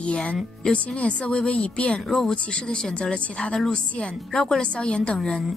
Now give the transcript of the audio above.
言。柳晴脸色微微一变，若无其事的选择了其他的路线，绕过了萧炎等人。